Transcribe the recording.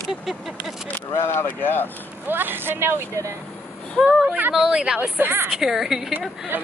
We ran out of gas. What? No, we didn't. Holy moly, that was so scary.